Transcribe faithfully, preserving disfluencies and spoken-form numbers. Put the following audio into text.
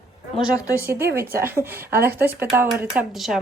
Може, хтось і дивиться, але хтось питав рецепт джему.